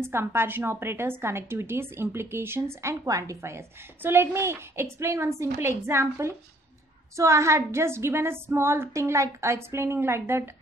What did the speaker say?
Comparison operators, connectivities, implications and quantifiers. So let me explain one simple example. So I had just given a small thing like explaining like that.